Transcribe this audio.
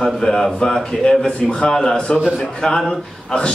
ואהבה, כאב ושמחה, לעשות את זה כאן עכשיו.